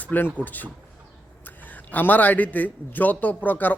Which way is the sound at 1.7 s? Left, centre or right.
Left.